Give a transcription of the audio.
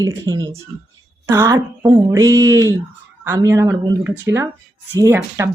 খেয়ে নিয়েছি। তারপরেই আমি আর আমার বন্ধুটা ছিলাম, সে একটা।